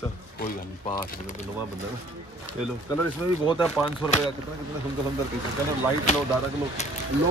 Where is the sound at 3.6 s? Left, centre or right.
Centre.